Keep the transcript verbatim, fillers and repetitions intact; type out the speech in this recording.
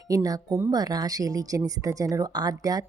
ಇನ್ನು ಕುಂಭ ರಾಶಿಯಲ್ಲಿ ಜನಿಸಿದ ಜನರು ಆಧ್ಯಾತ್ಮಿಕ.